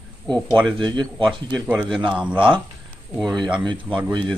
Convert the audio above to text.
ও পরে যে গিয়ে অস্বীকার করে যে না, আমরা ওই আমি তোমাকে ওই যে।